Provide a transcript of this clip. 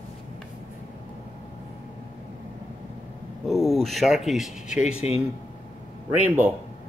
Oh, Sharky's chasing Rainbow.